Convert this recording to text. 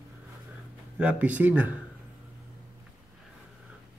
La piscina.